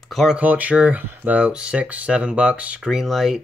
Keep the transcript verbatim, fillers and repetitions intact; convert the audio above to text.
Car Culture, about six, seven bucks. Green light.